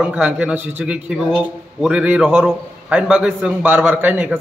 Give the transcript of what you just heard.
Wngkha hwnkhe no sichigwi khibiwo, uri ri rohoro. Haini bagwi chwng bar bar kainai kha.